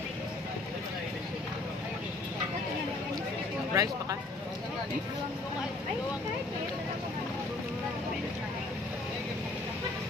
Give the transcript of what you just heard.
Rice pa ka?